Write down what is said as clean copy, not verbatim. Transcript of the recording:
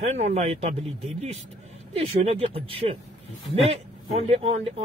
On a établi des listes. Les jeunes-agi qeddcen. Mais on